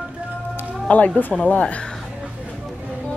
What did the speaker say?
I like this one a lot.